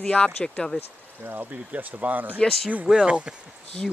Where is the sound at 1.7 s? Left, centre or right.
Right.